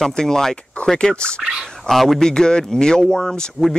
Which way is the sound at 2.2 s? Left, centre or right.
Centre.